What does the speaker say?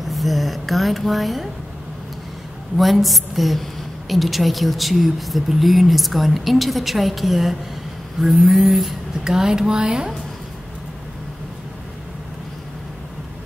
The guide wire. Once the endotracheal tube, the balloon has gone into the trachea, remove the guide wire.